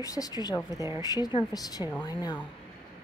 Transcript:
Your sister's over there. She's nervous too, I know.